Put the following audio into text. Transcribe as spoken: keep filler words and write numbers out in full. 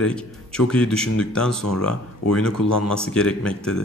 Çok iyi düşündükten sonra oyunu kullanması gerekmektedir.